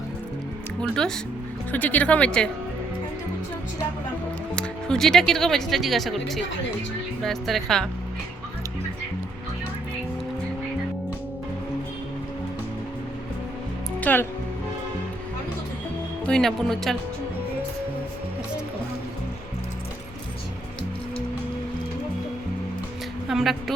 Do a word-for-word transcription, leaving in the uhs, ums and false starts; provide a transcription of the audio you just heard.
গুলটুস, সুজি কীরকম হয়েছে? সুজিটা কীরকম হয়েছে সেটা জিজ্ঞাসা করছি। ব্যাস, তাহলে খা। চল, তুই না পুনু, চল। আমরা একটু।